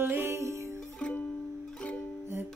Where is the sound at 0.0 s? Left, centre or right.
Right.